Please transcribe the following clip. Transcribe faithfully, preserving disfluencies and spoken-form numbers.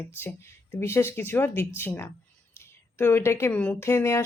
নিচ্ছে, তো বিশেষ কিছু আর দিচ্ছি না। তো ওইটাকে মুথে নেওয়ার।